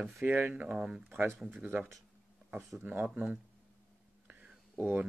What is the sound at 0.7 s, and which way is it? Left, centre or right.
Speech, centre.